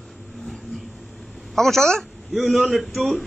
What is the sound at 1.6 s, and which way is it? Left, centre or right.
Speech, centre.